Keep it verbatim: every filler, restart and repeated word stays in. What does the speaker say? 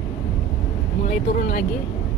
Mulai turun lagi.